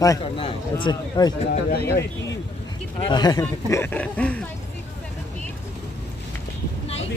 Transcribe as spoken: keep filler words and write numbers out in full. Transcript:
Hi. Oi.